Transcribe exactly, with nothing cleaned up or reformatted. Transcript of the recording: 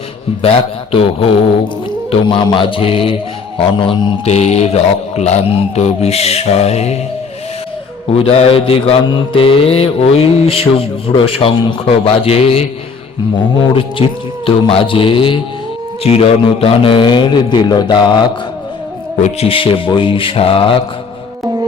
ব্যক্ত হোক তোমা মাঝে অনন্তের অক্লান্ত বিস্ময়। উদয় দিগন্তে ওই শুভ্র শঙ্খ বাজে মোর চিত্ত মাঝে, চিরনূতনের দিল ডাক পঁচিশে বৈশাখ।